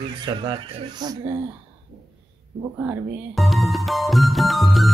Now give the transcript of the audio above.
सरदार फट रहा है, बुखार भी है।